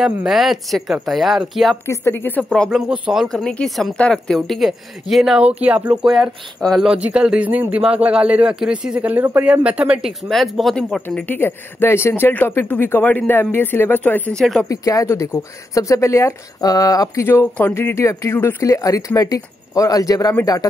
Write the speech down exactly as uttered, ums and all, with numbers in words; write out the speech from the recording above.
Maths check करता है यार कि आप किस तरीके से प्रॉब्लम को सॉल्व करने की क्षमता रखते हो, ठीक है। ये ना हो कि आप लोग को यार लॉजिकल रीजनिंग दिमाग लगा ले रहे हो, एक्यूरेसी से कर ले रहे हो, पर यार मैथमेटिक्स मैथ्स बहुत इंपॉर्टेंट है, ठीक है। The essential topic to be covered in the M B A syllabus, तो एसेंशियल टॉपिक क्या है तो देखो सबसे पहले यार आपकी जो क्वांटिटेटिव एप्टीट्यूड है उसके लिए अरिथमेटिक और अलजेब्रा में डाटा।